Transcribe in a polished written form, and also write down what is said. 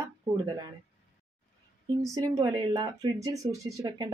കൂടുതലാണ്. ഇൻസുലിൻ പോലെയുള്ള ഫ്രിഡ്ജിൽ സൂക്ഷിച്ചു വെക്കേണ്ട.